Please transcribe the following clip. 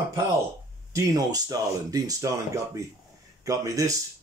My pal, Dino Starlin, Dean Starlin got me this.